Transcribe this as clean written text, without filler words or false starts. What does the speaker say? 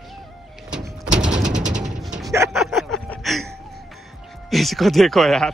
इसको देखो यार।